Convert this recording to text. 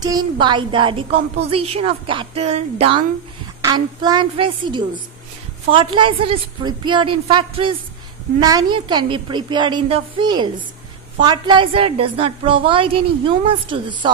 Obtained by the decomposition of cattle dung and plant residues. Fertilizer is prepared in factories. Manure can be prepared in the fields. Fertilizer does not provide any humus to the soil.